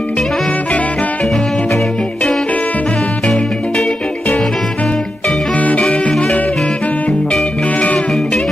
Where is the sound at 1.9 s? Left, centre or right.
Centre.